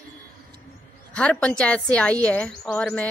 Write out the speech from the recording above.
हर पंचायत से आई है और मैं।